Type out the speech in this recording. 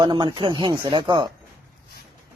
น้ำมันเครื่องแห้งเสร็จแล้วก็